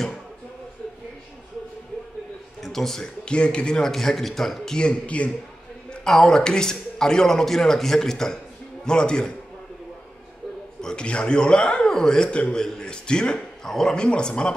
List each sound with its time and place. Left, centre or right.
2.6 s speech: centre
3.3 s a man's voice: left
3.9 s speech: centre
4.7 s a man's voice: left
6.0 s speech: centre
10.8 s a man's voice: centre
13.7 s speech: centre
13.9 s a man's voice: centre